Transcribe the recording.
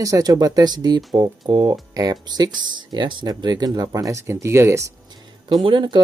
Saya coba tes di Poco F6 ya, Snapdragon 8s Gen 3 guys. Kemudian ke